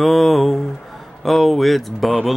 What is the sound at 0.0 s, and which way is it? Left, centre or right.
Speech, centre.